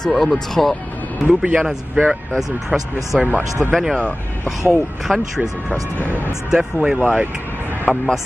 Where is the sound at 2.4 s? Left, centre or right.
Centre.